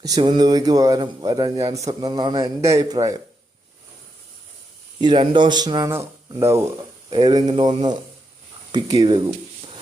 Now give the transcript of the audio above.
ശിവം ദുബെക്ക് പകരം വരാൻ ചാൻസ് ഉണ്ടെന്നാണ് എന്റെ അഭിപ്രായം. ഈ രണ്ട് ഓപ്ഷനാണ് ഉണ്ടാവുക. ഏതെങ്കിലും ഒന്ന് പിക്ക് ചെയ്തേക്കും.